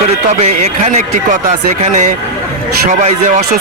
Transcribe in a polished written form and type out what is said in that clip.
তবে এখানে একটি কথা আছে, এখানে সবাই যে অসুস্থ।